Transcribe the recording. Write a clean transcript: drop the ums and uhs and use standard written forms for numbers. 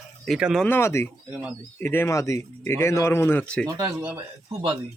এটা নর না মাদি? এটা মাদি। এটাই মাদি, এটাই নর মনে হচ্ছে। নটা খুব বাজি।